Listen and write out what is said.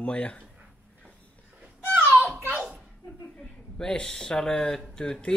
Ja vessa löytyy.